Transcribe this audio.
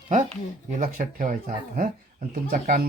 हां, हे लक्षात ठेवायचं आता. हां, आणि तुमचा कान.